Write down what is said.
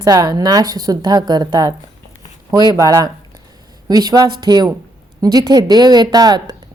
नाशसुद्धा करतात. होय बाळा, विश्वास ठेव, जिथे देव येतात.